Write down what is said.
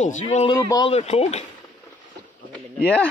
You want a little bottle of Coke? Yeah?